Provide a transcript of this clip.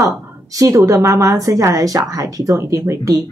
吸毒的妈妈生下来的小孩体重一定会低。